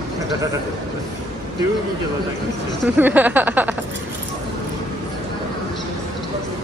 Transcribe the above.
Ты увидела так.